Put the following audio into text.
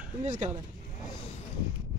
Uni rikare.